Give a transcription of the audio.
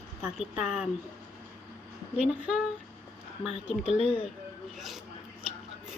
ฝากติดตาม ด้วยนะคะ มากินกันเลย